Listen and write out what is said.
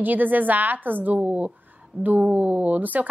Medidas exatas do seu.